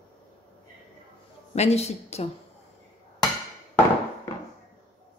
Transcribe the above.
Magnifique.